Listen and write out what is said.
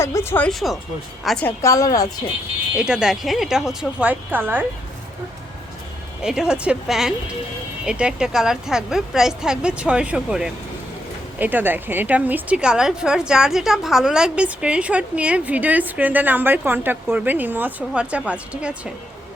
থাকবে 600। আচ্ছা, কালার আছে। এটা দেখেন, এটা হচ্ছে হোয়াইট কালার, এটা হচ্ছে প্যান্ট, এটা একটা কালার থাকবে, প্রাইস থাকবে 600 করে। এটা দেখেন, এটা মিষ্টি কালার। যার যেটা ভালো লাগবে স্ক্রিনশট নিয়ে ভিডিও স্ক্রিনে নাম্বারে কন্ট্যাক্ট করবেন, ইমো আছে, হোয়াটসঅ্যাপ আছে, ঠিক আছে।